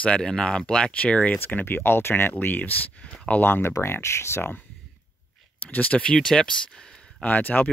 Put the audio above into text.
Said in black cherry, it's going to be alternate leaves along the branch. So just a few tips to help you.